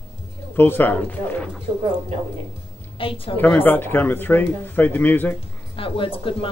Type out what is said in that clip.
Full sound. She'll grow up knowing him. 8 on Coming back to camera 3, fade the music. Outwards, good.